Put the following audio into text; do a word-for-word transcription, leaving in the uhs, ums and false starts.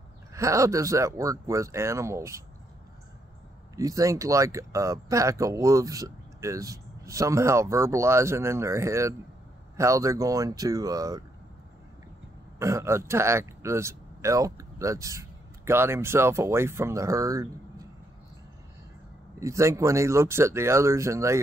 How does that work with animals? You think like a pack of wolves is somehow verbalizing in their head how they're going to uh, attack this elk that's got himself away from the herd? You think when he looks at the others and they